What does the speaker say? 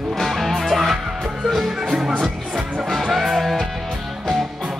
To my sweet satisfaction.